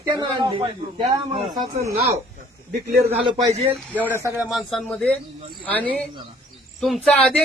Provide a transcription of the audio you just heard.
त्यांना आणले, त्या माणसाचं नाव डिक्लेअर झालं पाहिजे एवढ्या सगळ्या माणसांमध्ये आणि तुमचा आदेश.